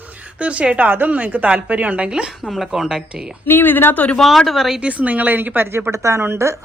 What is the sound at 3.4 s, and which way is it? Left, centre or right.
Speech, left.